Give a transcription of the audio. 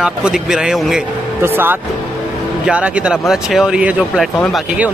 आपको दिख भी रहे होंगे। तो 7, 11 की तरफ, मतलब 6 और ये जो प्लेटफॉर्म है बाकी के।